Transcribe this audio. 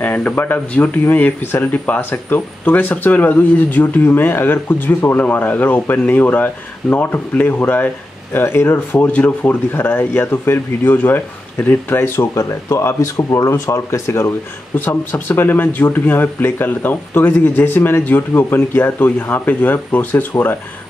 And but आप जियो TV में ये फैसिलिटी पा सकते हो। तो गाइस सबसे पहले बात ये जो जियो टीवी में अगर कुछ भी प्रॉब्लम आ रहा है, अगर ओपन नहीं हो रहा है, not play हो रहा है, एरर 404 दिखा रहा है, या तो फिर वीडियो जो है रिट्राई शो कर रहा है, तो आप इसको प्रॉब्लम सॉल्व कैसे करोगे? तो सबसे पहले मैं जियो टीवी यहाँ पे प्ले कर लेता हूँ। तो गाइस देखिए, जैसे मैंने जियो टीवी ओपन किया तो यहाँ पे जो है प्रोसेस हो रहा है।